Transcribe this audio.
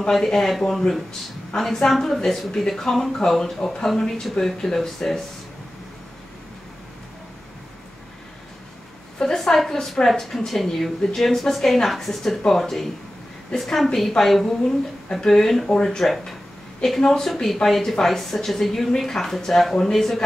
By the airborne route. An example of this would be the common cold or pulmonary tuberculosis. For the cycle of spread to continue, the germs must gain access to the body. This can be by a wound, a burn or a drip. It can also be by a device such as a urinary catheter or nasogastric.